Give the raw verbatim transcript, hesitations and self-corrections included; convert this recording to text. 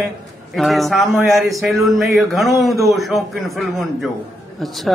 هتي سامهون واري سيلون ۾ اهو گهڻو هوندو هو شوقين فلمن جو. اڇا.